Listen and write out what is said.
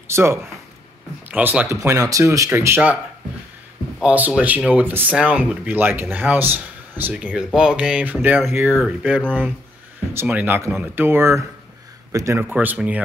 So I also like to point out too, a straight shot. Also let you know what the sound would be like in the house. So you can hear the ball game from down here or your bedroom, somebody knocking on the door. But then of course, when you have